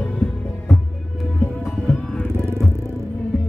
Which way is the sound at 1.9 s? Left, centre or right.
Centre.